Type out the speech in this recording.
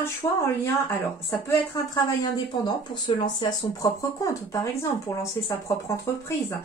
Un choix en lien, alors ça peut être un travail indépendant pour se lancer à son propre compte, par exemple, pour lancer sa propre entreprise.